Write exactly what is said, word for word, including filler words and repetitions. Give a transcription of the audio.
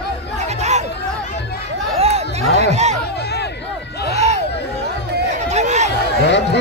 เอา เดิน